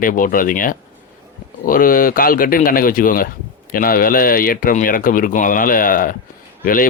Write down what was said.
போட்டுறாதீங்க. ஒரு கால் கட்டுன்னு கணக்கு வச்சுக்கோங்க. ஏன்னா விலை ஏற்றம் இறக்கம் இருக்கும். அதனால் விலையை.